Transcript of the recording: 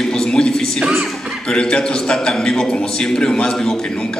Tiempos muy difíciles, pero el teatro está tan vivo como siempre o más vivo que nunca.